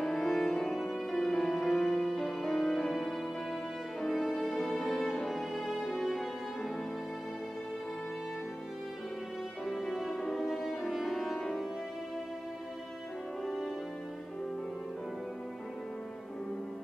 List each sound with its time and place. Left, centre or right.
0.0 s music: centre
9.7 s music: centre